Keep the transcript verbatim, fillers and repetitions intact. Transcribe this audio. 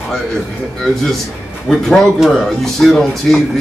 I, it, it just, we program. You see it on T V.